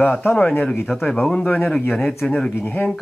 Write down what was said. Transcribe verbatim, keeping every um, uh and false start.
が他のエネルギー、例えば運動エネルギーや熱エネルギーに変換。